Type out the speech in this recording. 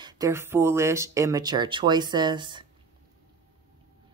Their foolish, immature choices.